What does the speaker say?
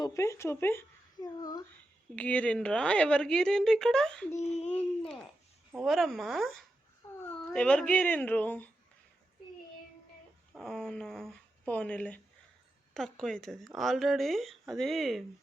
చూపి చూపి. గీరిండ్రా? ఎవరు గీరిండ్రు ఇక్కడ? ఎవరమ్మా? ఎవరు గీరిండ్రు? అవునా, పోనీలే, తక్కువ అవుతుంది. ఆల్రెడీ అది.